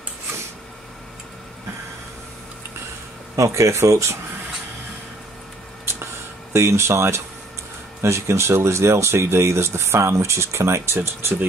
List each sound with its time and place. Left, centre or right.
3.3 s speech: right
6.5 s speech: right